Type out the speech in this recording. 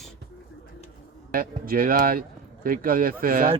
Celal, tekrar Efe. Güzel.